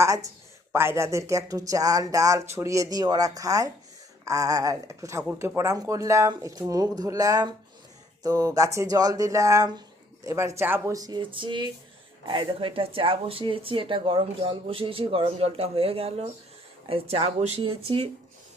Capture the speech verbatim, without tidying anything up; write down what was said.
আজ পায়রাদেরকে একটু চাল ডাল ছড়িয়ে দিই, ওরা খায়। আর একটু ঠাকুরকে প্রণাম করলাম, একটু মুখ ধুলাম, তো গাছে জল দিলাম। এবার চা বসিয়েছি। এই দেখো, এটা চা বসিয়েছি, এটা গরম জল বসিয়েছি, গরম জলটা হয়ে গেল। আর চা বসিয়েছি।